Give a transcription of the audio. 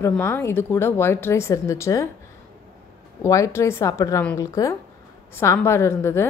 அப்புறமா இது கூட ஒயிட் ரைஸ் இருந்துச்சு. ஒயிட் ரைஸ் சாப்பிட்றவங்களுக்கு சாம்பார் இருந்தது.